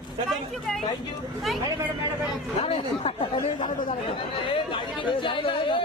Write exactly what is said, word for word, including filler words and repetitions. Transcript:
Thank you guys. Thank you. Thank you. Madam madam madam. गाड़ी के पीछे आएगा।